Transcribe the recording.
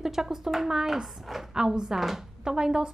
Tu te acostume mais a usar. Então vai indo aos